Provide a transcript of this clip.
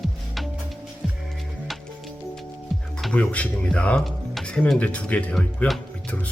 부부 욕실입니다. 세면대 2개 되어 있고요. 밑으로.